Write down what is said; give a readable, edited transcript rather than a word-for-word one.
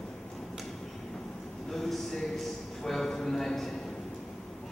Luke 6, 12 through 19.